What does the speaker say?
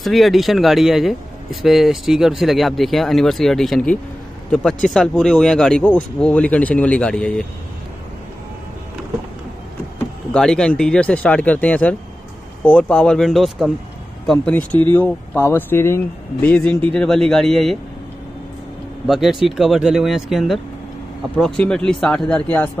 Anniversary edition गाड़ी है ये, इस पर स्टिकर से लगे आप देखें एनिवर्सरी एडिशन की, जो 25 साल पूरे हुए हैं गाड़ी को, उस वो वाली कंडीशन वाली गाड़ी है ये। तो गाड़ी का इंटीरियर से स्टार्ट करते हैं सर। और power windows, company stereo, power steering, beige interior वाली गाड़ी है ये। Bucket seat cover डले हुए हैं इसके अंदर। अप्रॉक्सीमेटली 60,000 के आसपास।